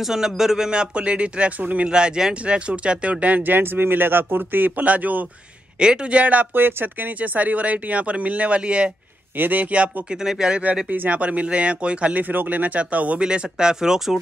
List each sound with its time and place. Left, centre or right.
0.0 s a man's voice: centre; by 1.9 s right
1.9 s speech: centre
5.8 s a man's voice: right
9.4 s speech: right
10.2 s speech: centre
10.9 s a man's voice: right; by 14.1 s centre